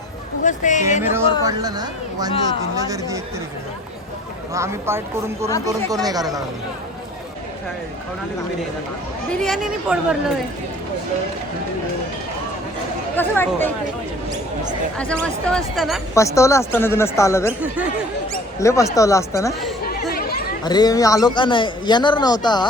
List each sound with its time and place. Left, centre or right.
0.4 s speech: left
1.1 s a man's voice: centre
4.5 s a man's voice: centre
9.3 s speech: centre
13.1 s a man's voice: centre
14.9 s speech: centre
16.1 s a man's voice: centre
18.6 s a man's voice: centre
19.9 s chatter: left
20.7 s a man's voice: centre